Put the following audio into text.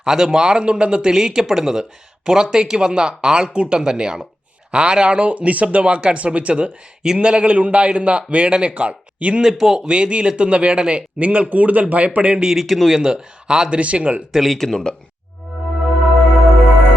അത് മാറുന്നുണ്ടെന്ന് തെളിയിക്കപ്പെടുന്നത് പുറത്തേക്ക് വന്ന ആൾക്കൂട്ടം തന്നെയാണ്. ആരാണോ നിശബ്ദമാക്കാൻ ശ്രമിച്ചത്, ഇന്നലകളിൽ ഉണ്ടായിരുന്ന വേടനേക്കാൾ ഇന്നിപ്പോൾ വേദിയിലെത്തുന്ന വേടനെ നിങ്ങൾ കൂടുതൽ ഭയപ്പെടേണ്ടിയിരിക്കുന്നു എന്ന് ആ ദൃശ്യങ്ങൾ തെളിയിക്കുന്നുണ്ട്.